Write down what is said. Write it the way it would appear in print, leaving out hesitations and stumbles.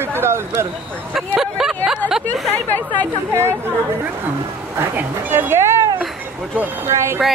$50 better. Bring it over here. Let's do side by side comparison. Again. Let's go. Which one? Right.